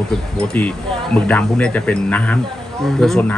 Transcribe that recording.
ปกติหมึกดำพวกเนี้ยจะเป็นน้ำเพื่อซดน้ำ